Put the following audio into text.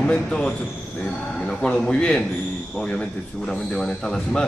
Momento, me lo acuerdo muy bien y obviamente seguramente van a estar las imágenes.